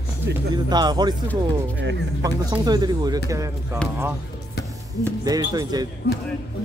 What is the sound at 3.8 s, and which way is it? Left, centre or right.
Speech, centre.